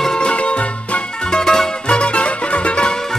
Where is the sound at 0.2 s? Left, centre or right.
Left.